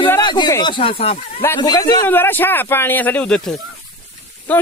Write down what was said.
Dara kuke. La kuke di dara sha pani asali udut.